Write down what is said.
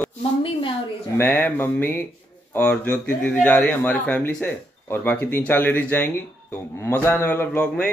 Mummy, मैं और ये मैं, मम्मी और ज्योति दीदी जा रही है हमारी फैमिली से, और बाकी 3-4 लेडीज जाएंगी। तो मजा आने वाला ब्लॉग में।